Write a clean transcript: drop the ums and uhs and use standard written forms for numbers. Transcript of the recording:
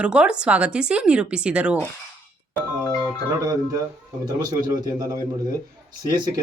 ಮುರುಗೋಡ್ ಸ್ವಾಗತಿಸಿ ನಿರೂಪಿಸಿದರು. ಕರ್ನಾಟಕದಿಂದ ನಮ್ಮ ಧರ್ಮಸ್ಥಳ ಯೋಜನೆ ವತಿಯಿಂದ ನಾವೇನು ಮಾಡಿದ್ದೇವೆ, CSC.